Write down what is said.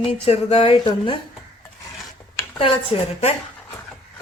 ഇനി ചെറുതായിട്ടൊന്ന് തിളച്ച് വരട്ടെ.